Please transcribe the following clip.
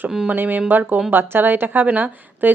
মানে মেম্বার কম, বাচ্চারা এটা খাবে না। তো।